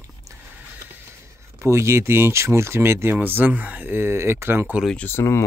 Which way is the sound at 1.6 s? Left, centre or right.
Right.